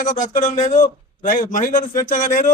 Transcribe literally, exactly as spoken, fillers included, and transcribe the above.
బ్రతకడం లేదు, రై- మహిళలు స్వేచ్ఛగా లేరు.